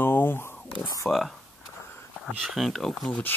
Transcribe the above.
Of je schenkt ook nog het.